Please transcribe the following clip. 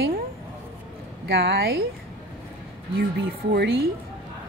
Guy, UB40.